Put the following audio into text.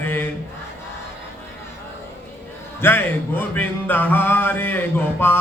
Jai Govinda Hare Gopal.